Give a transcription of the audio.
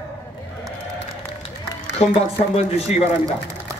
큰 박수 한번 주시기 바랍니다.